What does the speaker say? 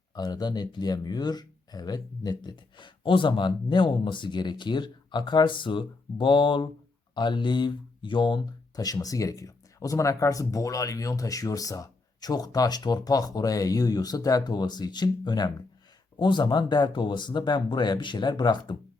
Arada netleyemiyor. Evet, netledi. O zaman ne olması gerekir? Akarsu bol alüvyon taşıması gerekiyor. O zaman akarsu bol alüvyon taşıyorsa, çok taş, torpak oraya yığıyorsa delta ovası için önemli. O zaman delta ovasında ben buraya bir şeyler bıraktım.